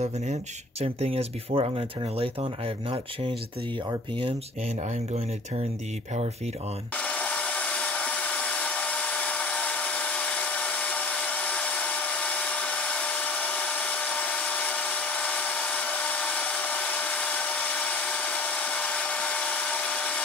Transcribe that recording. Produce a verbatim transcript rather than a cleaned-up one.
Of an inch. Same thing as before, I'm going to turn the lathe on. I have not changed the R P Ms, and I'm going to turn the power feed on.